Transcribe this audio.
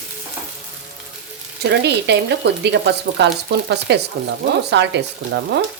చూడండి, ఈ టైంలో కొద్దిగా పసుపు, కాలు స్పూన్ పసుపు వేసుకుందాము, సాల్ట్ వేసుకుందాము.